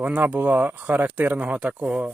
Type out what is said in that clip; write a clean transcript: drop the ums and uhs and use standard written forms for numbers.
Вона була характерного такого.